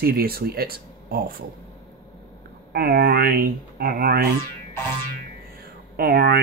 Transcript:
Seriously, it's awful.